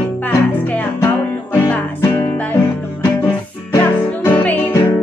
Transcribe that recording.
Pass, kaya bawal lumabas, bawal lumabas. Classroom.